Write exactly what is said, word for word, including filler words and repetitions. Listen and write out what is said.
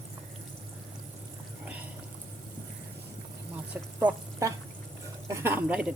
মাছের টকটা আমরা এটা।